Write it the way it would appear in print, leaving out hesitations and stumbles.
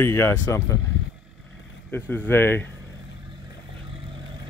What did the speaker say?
You guys something. This is a